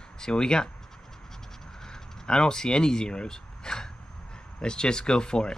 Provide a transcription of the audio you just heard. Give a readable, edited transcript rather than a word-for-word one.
See what we got. I don't see any zeros. Let's just go for it.